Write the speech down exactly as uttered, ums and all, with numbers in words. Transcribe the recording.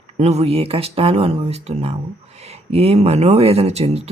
నువ్వు ఏ కష్టాలు అనుభవిస్తున్నావో, ఏ మనోవేదన చెందుతు.